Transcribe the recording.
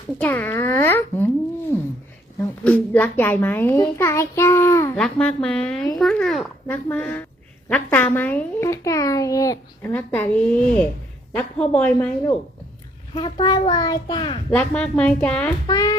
จ๋า อืมน้องรักยายไหม กายจ้า รักมากไหม ป้า รักมาก รักตาไหม กาย รักตาดิรักพ่อบอยไหมลูก พ่อบอยจ้า รักมากไหมจ๊ะ ป้า